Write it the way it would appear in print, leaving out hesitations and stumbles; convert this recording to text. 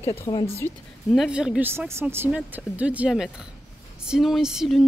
98, 9,5 cm de diamètre. Sinon ici, l'une